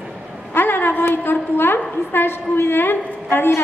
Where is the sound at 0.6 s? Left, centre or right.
Left.